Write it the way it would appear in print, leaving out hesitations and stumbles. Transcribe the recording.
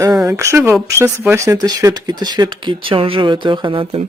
krzywo przez właśnie te świeczki. Te świeczki ciążyły trochę na tym.